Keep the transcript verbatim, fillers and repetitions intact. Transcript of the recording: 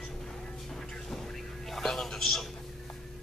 The island of.